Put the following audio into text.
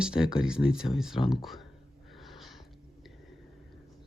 Бачите, яка різниця ось зранку.